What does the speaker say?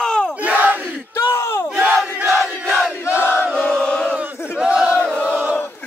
Biali! To! Biali, biali, biali!